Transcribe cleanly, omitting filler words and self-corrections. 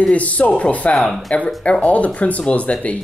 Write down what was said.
It is so profound. All the principles that they